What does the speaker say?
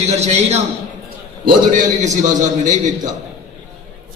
जिगर चाहिए ना, वो दुनिया के किसी बाजार में नहीं बिकता।